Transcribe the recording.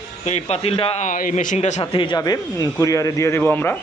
তো এই পাতিলটা এই মেশিনটার সাথেই যাবে, কুরিয়ারে দিয়ে দেবো আমরা।